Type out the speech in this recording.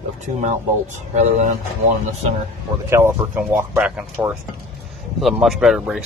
of two mount bolts rather than one in the center where the caliper can walk back and forth. This is a much better brake.